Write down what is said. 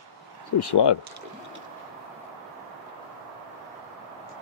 Too slow.